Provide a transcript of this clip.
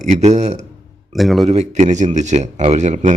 ഇത് നിങ്ങളൊരു വ്യക്തിനെ ചിന്തിച്ച് അവർ ചിലപ്പോൾ.